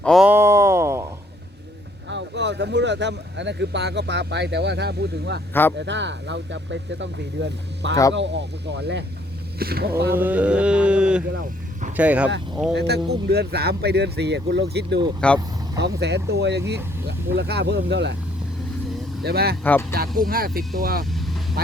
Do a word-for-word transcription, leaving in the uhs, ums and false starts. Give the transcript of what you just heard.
อ๋อ เอ้าก็สมมุติว่าถ้าอันนั้นคือปลาก็ปลาไป แต่ว่าถ้าพูดถึงว่า ครับ แต่ถ้าเราจะเป็นจะต้องสี่เดือนปลา ครับ ก็ออกไปก่อนแหละเพราะปลามันจะมีราคาเท่าไหร่กับเรา ใช่ครับ นะ โอ้ แต่ถ้ากุ้งเดือนสามไปเดือนสี่อะคุณลองคิดดู ครับ สองแสนตัวอย่างนี้มูลค่าเพิ่มเท่าไหร่ใช่ไหม ครับ จากกุ้งห้าสิบตัว